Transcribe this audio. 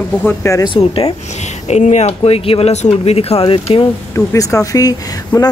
बहुत प्यारे सूट है। इनमें आपको एक ये वाला सूट भी दिखा देती हूँ। टू पीस काफ़ी।